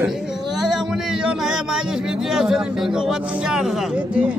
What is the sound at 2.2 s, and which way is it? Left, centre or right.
Speech, centre.